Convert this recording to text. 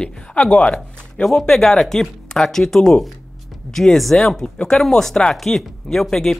Agora, eu vou pegar aqui a título de exemplo, eu quero mostrar aqui, e eu peguei